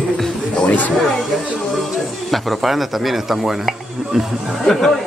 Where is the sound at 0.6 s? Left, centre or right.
Left.